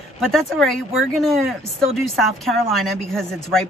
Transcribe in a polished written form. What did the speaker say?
But that's all right. We're gonna still do South Carolina because it's right